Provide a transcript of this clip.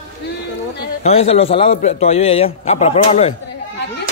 No, ese los salados todavía allá. Ah, para probarlo,.